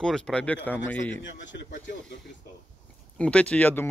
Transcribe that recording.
Скорость, пробег там и... Она, кстати, у меня вначале потела, потом перестала. Вот эти, я думаю,